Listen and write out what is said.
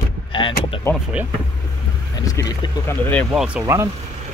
And that bonnet for you. And just give you a quick look under there while it's all running.